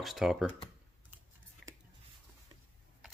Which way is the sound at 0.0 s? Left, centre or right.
Centre.